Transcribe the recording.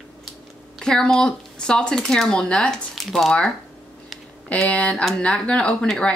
Caramel, salted caramel nut bar. And I'm not going to open it right